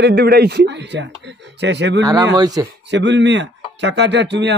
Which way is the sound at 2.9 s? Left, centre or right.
Right.